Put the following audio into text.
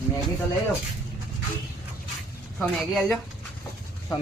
Maggi તો લઈ લો. છ મેગી આલજો. છ.